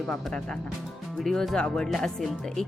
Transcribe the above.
वापरात आणा. व्हिडिओ जर आवडला असेल तर एक